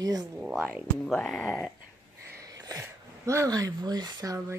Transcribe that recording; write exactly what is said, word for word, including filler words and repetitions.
Just like that. Why my voice sound like?